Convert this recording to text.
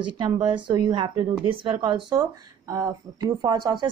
Numbers. So you have to do this work also, true false also.